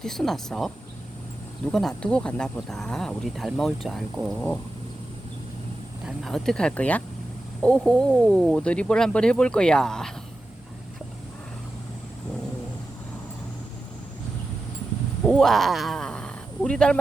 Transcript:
어디서 났어? 누가 놔두고 갔나 보다. 우리 달마 올 줄 알고. 달마 어떡할 거야? 오호, 드리블 한번 해볼 거야. 오. 우와, 우리 달마.